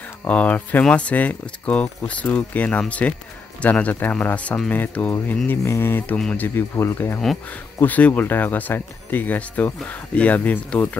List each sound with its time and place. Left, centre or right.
0.3 s speech: centre
5.5 s speech: left